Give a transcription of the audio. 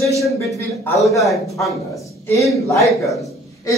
Between alga and fungus in lichens.